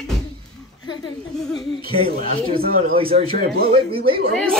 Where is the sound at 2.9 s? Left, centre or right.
Right.